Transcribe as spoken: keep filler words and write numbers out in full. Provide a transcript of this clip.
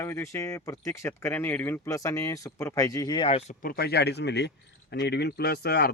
दिवशी प्रत्येक शेतकऱ्याने एडविन प्लस आणि सुपर फाय जी ही सुपर फाय जी अडीच मिली आणि एडविन प्लस अर्धा.